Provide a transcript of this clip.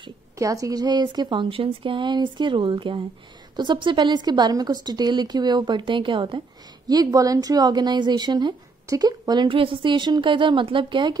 क्या चीज़ है, इसके फंक्शंस क्या हैं, इसके रोल क्या है। तो सबसे पहले इसके बारे में कुछ डिटेल लिखी हुई है, वो पढ़ते हैं क्या होता है। ये एक वॉलंटरी ऑर्गेनाइजेशन है, ठीक है। वॉलंटरी एसोसिएशन का इधर मतलब क्या है कि